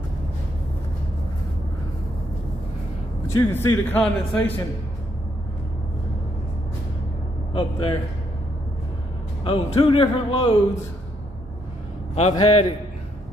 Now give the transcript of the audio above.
But you can see the condensation up there. On two different loads, I've had it.